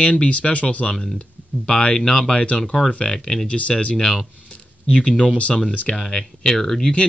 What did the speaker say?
Can be special summoned by not by its own card effect, and it just says, you know, you can normal summon this guy, or you can't.